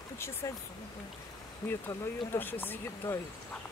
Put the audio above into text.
Почесать зубы. Нет, она ее даже съедает.